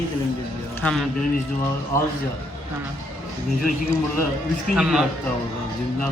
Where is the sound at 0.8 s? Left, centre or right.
Centre.